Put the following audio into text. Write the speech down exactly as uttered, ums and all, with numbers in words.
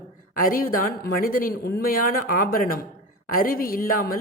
அறிவுதான் மனிதனின் உண்மையான ஆபரணம். அறிவு இல்லாமல்.